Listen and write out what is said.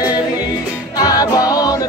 I wanna.